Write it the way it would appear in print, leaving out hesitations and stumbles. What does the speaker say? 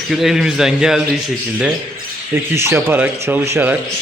Şükür elimizden geldiği şekilde ek iş yaparak, çalışarak.